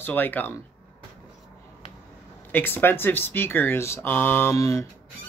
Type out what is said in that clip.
So like expensive speakers,